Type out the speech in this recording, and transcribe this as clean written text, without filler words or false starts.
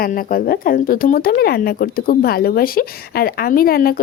রান্না করবার, কারণ প্রথমত আমি রান্না করতে খুব ভালোবাসি, আর আমি রান্না।